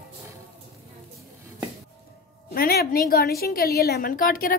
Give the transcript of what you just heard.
मैंने अपनी गार्निशिंग के लिए लेमन काट के रखा।